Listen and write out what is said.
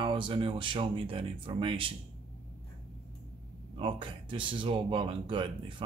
Hours and it will show me that information. Okay, this is all well and good. If